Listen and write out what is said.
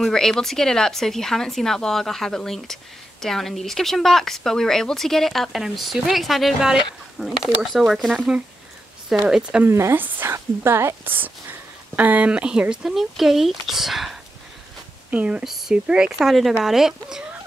We were able to get it up, so if you haven't seen that vlog, I'll have it linked down in the description box, but we were able to get it up and I'm super excited about it. Let me see, we're still working out here, so it's a mess, but here's the new gate. I'm super excited about it.